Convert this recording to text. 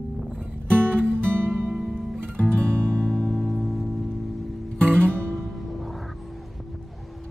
(no speech)